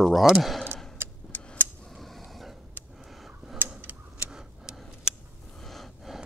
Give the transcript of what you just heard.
Rod.